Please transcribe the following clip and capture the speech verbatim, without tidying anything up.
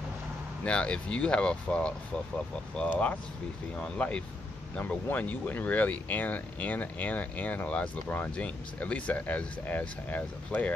Now, if you have a ph- ph- ph- philosophy on life, number one, you wouldn't really an, an, an, analyze LeBron James, at least as, as, as a player.